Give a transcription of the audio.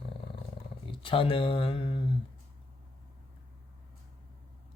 이 차는.